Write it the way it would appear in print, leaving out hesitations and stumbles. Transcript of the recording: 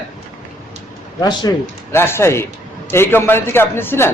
রাজশাহী। রাজশাহী। এই কোম্পানি থেকে আপনি ছিলেন?